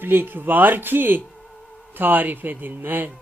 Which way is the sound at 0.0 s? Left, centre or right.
Right.